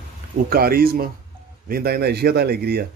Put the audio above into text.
O carisma vem da energia da alegria.